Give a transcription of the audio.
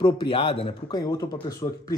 Apropriada, né, para o canhoto ou para a pessoa que